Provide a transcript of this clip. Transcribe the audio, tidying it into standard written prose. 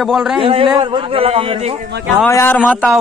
बोल रहे हैं इसलिए। हाँ यार, मत आओ।